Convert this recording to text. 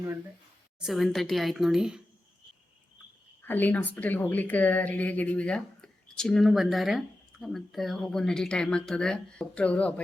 ಒಂದು 7:30 ಆಯ್ತು ನೋಡಿ. ಅಲ್ಲಿನ ಹಾಸ್ಪಿಟಲ್ಗೆ ಹೋಗ್ಲಿಕ್ಕೆ ರೆಡಿ ಆಗಿದ್ದೀವಿ ಈಗ. ಚಿನ್ನೂ ಬಂದಾರ. ಮತ್ತು ಹೋಗೋ ನಡಿ, ಟೈಮ್ ಆಗ್ತದೆ. ಡಾಕ್ಟ್ರ್ ಅವರು.